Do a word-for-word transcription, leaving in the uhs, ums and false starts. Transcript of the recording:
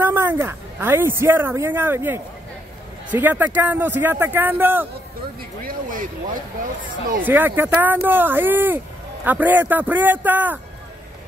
Manga. Ahí cierra, bien, bien. Sigue atacando, sigue atacando. Sigue atacando, ahí. Aprieta, aprieta.